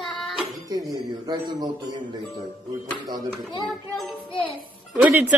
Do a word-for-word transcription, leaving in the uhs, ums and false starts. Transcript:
He can hear you. Write a note to him later. We'll put it under the tree. What is this? Where did